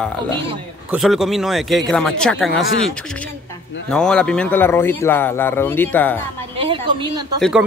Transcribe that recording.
Solo el comino es, que la machacan así. No, la pimienta, la rojita, la redondita. Es el comino, entonces.